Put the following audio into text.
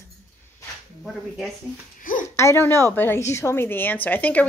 What are we guessing? I don't know, but you told me the answer. I think, are